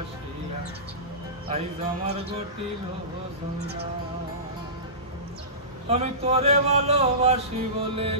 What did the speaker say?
আইজ আমার ঘটিল জঞ্জাল। আমি তোরে ভালোবাসি বলে।